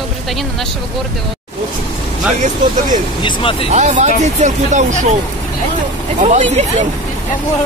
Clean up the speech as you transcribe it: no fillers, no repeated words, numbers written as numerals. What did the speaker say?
Гражданина нашего города. Не смотри. А водитель куда ушел? А водитель?